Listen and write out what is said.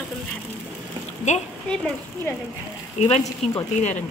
좀 다른데. 네? 일반 치킨이랑 좀 달라요. 일반 치킨과 어떻게 다른?